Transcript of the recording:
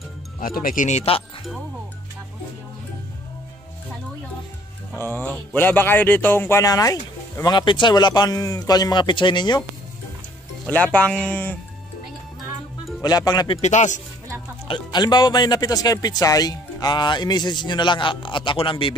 Ito may kinita. Oo. Tapos yung saluyot. Oo. Wala ba kayo dito kuan, nanay? Yung mga pitsay, wala pang kuan yung mga pitsay ninyo? Wala pang napipitas. Wala pa po. Halimbawa may napitas kayong pitsay, i-message niyo na lang at ako nang bibili.